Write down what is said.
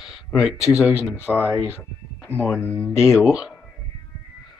Right, 2005 Mondeo.